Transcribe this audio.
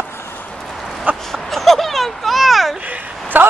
Oh my gosh. Told